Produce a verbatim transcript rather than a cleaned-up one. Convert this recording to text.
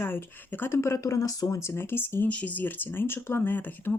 яка температура на Сонці, на якійсь іншій зірці, на інших планетах і тому.